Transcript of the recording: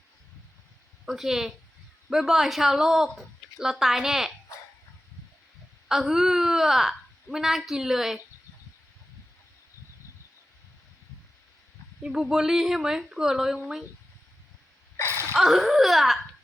โอเค bye bye ชาวโลก เราตายแน่ อะเฮือไม่น่ากินเลย มีบลูเบอร์รี่ให้ไหมเผื่อเรายังไม่ อะเฮือ